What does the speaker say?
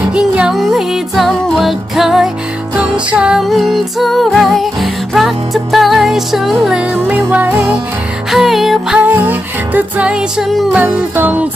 ยิ่งย้ำให้จำว่าเคยต้องช้ำเท่าไร รักจะตายฉันลืมไม่ไหว ให้อภัย แต่ใจฉันมันต้อง